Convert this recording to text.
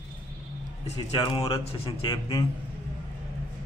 इसके चारों ओर अच्छे से चेप दें।